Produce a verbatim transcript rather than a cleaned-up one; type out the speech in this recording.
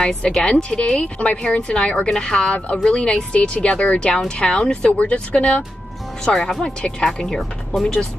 Again. Today, my parents and I are gonna have a really nice day together downtown. So we're just gonna, sorry, I have my Tic Tac in here. Let me just